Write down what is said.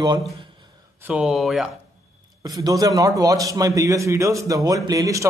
You all. So yeah, if those have not watched my previous videos, the whole playlist